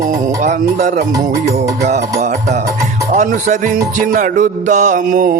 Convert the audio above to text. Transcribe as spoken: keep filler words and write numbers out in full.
అందరము యోగా బాట అనుసరించి నడుద్దాము.